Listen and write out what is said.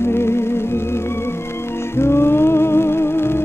Me. Sure.